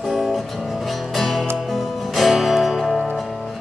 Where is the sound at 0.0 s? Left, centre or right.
Centre.